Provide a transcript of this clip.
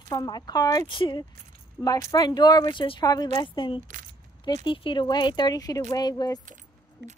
From my car to my front door, which was probably less than 50 feet away, 30 feet away, was